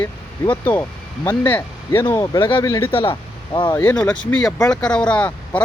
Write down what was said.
ಇವತ್ತು ಮೊನ್ನೆ ಏನು ಬೆಳಗಾವಿಲಿ ನಡೀತಲ್ಲ, ಏನು ಲಕ್ಷ್ಮೀ ಹೆಬ್ಬಾಳ್ಕರ್ ಅವರ ಪರ.